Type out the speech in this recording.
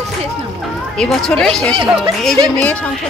এবছরের শেষ নবমী। এই যে মেয়ে সংসার।